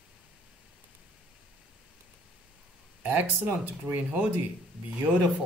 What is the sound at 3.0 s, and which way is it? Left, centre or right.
Speech, right.